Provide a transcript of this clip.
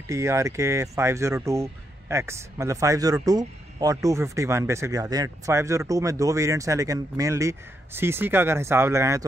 TRK 502X, मतलब 502 और 251 basically आते हैं। 502 में दो वेरिएंट्स हैं, लेकिन मेनली सीसी का अगर हिसाब लगाएं तो।